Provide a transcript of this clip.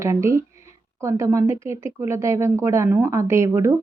అండి. కొంతమందికి అయితే కులదైవం కూడాను ఆ దేవుడు.